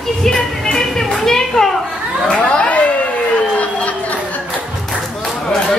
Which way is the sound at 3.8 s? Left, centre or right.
Left.